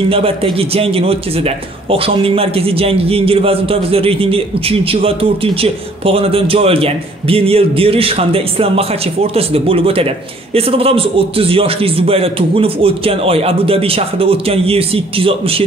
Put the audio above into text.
Navbatdagi jangini o'tkazadi. Oqshomning markaziy jangi yengil vazn toifasida reytingda 3 va 4 pog'onadan joy olgan Beniel Derish hamda Islom Maxachev o'rtasida bo'lib o'tadi. Eslatib o'tamiz, 30 yoshli Zubayra Tugunov o'tgan oy Abu Dabi shahrida o'tgan UFC 267.